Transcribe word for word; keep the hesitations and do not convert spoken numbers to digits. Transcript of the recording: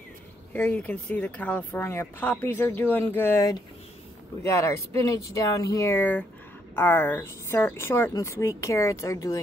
Here you can see the California poppies are doing good. We got our spinach down here. Our short and sweet carrots are doing